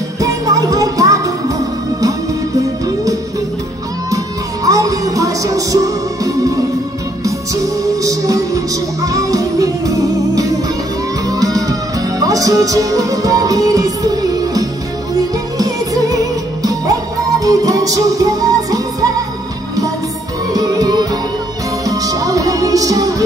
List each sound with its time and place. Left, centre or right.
0.2 s music: right
4.6 s music: right
20.5 s music: right